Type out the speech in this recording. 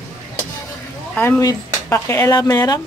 I'm with Pakialamera.